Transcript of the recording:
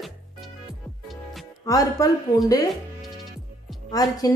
6 பல் பூண்டு, 6 சின்ன